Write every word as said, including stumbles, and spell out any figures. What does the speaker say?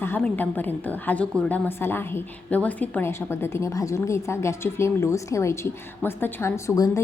सहा मिनिटांपर्यंत हा जो कोरडा मसाला आहे व्यवस्थितपणे अशा पद्धतीने भाजून घ्यायचा. गॅसची फ्लेम लोच ठेवायची. मस्त छान सुगंध.